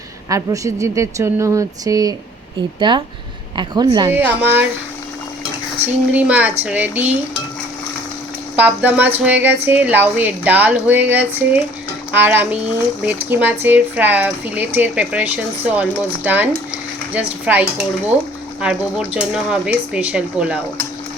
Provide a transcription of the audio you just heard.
আর প্রসেনজিতের জন্য হচ্ছে এটা এখন লাঞ্চ। আমার চিংড়ি মাছ রেডি, পাবদা মাছ হয়ে গেছে, লাউয়ের ডাল হয়ে গেছে, আর আমি ভেটকি মাছের ফিলেটের প্রিপারেশনসও almost done, just fry করব। আর বোবর জন্য হবে স্পেশাল পোলাও।